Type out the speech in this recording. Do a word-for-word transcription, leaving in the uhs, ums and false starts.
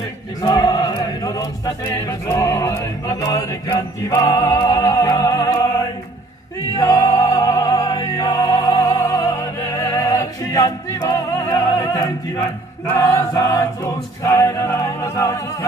Sein und uns das Leben sein, beim goldenen Chianti-Wein. Ja, ja, der Chianti-Wein, ja, der Chianti-Wein, da sagt uns keiner nein, da sagt uns.